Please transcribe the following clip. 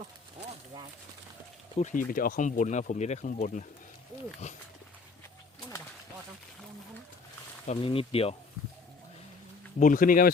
โอ้ยาย ทุกทีมันจะออกข้างบนนะผมจะได้ข้างบนนะ รอบนี้นิดเดียว บุญขึ้นนี่ก็ไม่